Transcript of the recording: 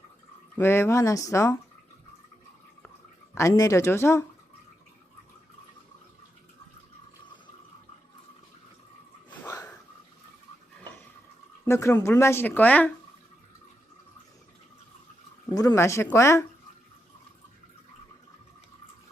왜 화났어? 안 내려줘서? 너 그럼 물 마실 거야? 물은 마실 거야?